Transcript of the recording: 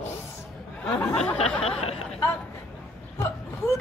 Who